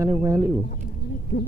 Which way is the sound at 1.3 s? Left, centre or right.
Left.